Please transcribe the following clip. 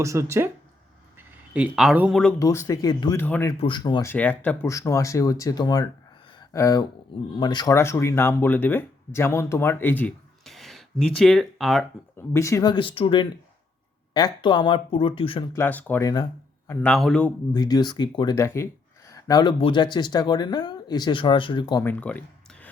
হচ্ছে এই আরোহমূলক দোষ থেকে দুই ধরনের প্রশ্ন আসে। একটা প্রশ্ন আসে হচ্ছে তোমার মানে সরাসরি নাম বলে দেবে, যেমন তোমার এই যে নিচের, আর বেশিরভাগ স্টুডেন্ট এক তো আমার পুরো টিউশন ক্লাস করে না, আর না হলেও ভিডিও স্কিপ করে দেখে, না হলেও বোঝার চেষ্টা করে না, এসে সরাসরি কমেন্ট করে।